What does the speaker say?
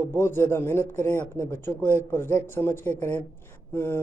बहुत ज़्यादा मेहनत करें, अपने बच्चों को एक प्रोजेक्ट समझ के करें।